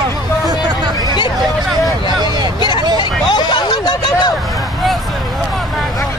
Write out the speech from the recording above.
Get it. Get it, honey. Go, go, go, go, go, go.